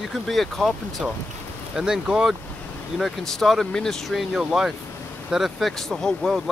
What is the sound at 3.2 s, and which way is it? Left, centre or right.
Speech, centre.